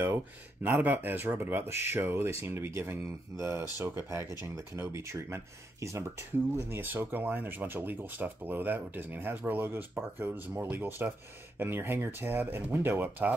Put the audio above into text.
Not about Ezra, but about the show. They seem to be giving the Ahsoka packaging the Kenobi treatment. He's number 2 in the Ahsoka line. There's a bunch of legal stuff below that with Disney and Hasbro logos, barcodes, and more legal stuff. And your hanger tab and window up top.